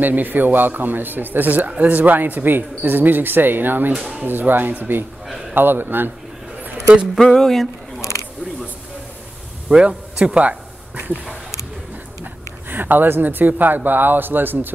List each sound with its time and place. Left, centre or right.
0.0 s a man's voice: right
7.3 s speech: centre
8.0 s camera: left
9.7 s speech: centre
12.6 s speech: right